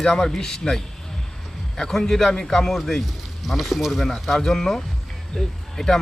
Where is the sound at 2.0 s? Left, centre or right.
Centre.